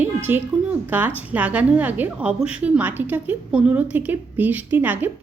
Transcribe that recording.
যে কোনো গাছ লাগানোর আগে অবশ্যই মাটিটাকে 15 থেকে 20 দিন আগে।